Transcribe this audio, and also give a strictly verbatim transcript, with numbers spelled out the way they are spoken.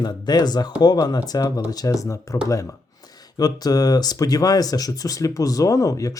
Де захована ця величезна проблема. І от е, сподіваюся, що цю сліпу зону, якщо